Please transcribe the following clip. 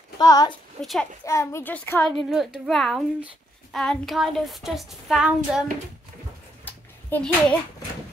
But we checked, we just kind of looked around and kind of just found them in here.